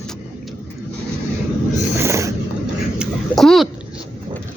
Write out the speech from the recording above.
Good!